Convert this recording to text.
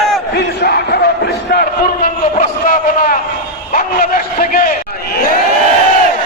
318 পৃষ্ঠার পূর্ণাঙ্গ প্রস্তাবনা বাংলাদেশ থেকে।